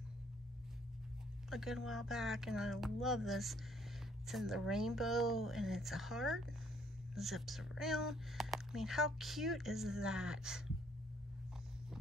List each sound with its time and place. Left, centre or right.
1.5 s speech: centre